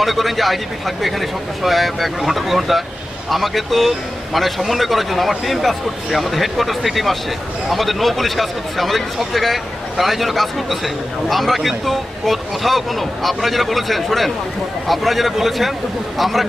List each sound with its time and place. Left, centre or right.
0.0 s speech: centre